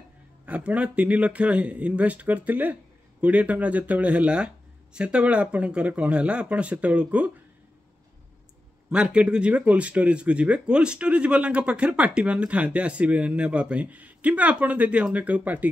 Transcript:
ଆପଣ 3 ଲକ୍ଷ ଇନଭେଷ୍ଟ କରିଥିଲେ, 20 ଟଙ୍କା ଯେତେବେଳେ ହେଲା, ସେତେବେଳେ ଆପଣଙ୍କର କ'ଣ ହେଲା? ଆପଣ ସେତେବେଳକୁ ମାର୍କେଟକୁ ଯିବେ, କୋଲ୍ଡ ଷ୍ଟୋରେଜକୁ ଯିବେ। କୋଲ୍ଡ ଷ୍ଟୋରେଜ ବାଲାଙ୍କ ପାଖରେ ପାର୍ଟି ମାନେ ଥାଆନ୍ତି, ଆସିବେ ନେବା ପାଇଁ, କିମ୍ବା ଆପଣ ଯଦି ଅନ୍ୟ କେଉଁ ପାର୍ଟି।